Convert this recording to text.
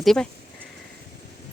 ते बाय.